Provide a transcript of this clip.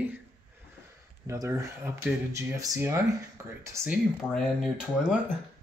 Another updated GFCI, great to see. Brand new toilet.